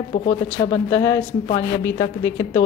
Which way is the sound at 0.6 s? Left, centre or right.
Centre.